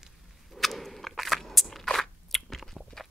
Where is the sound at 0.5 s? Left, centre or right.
Centre.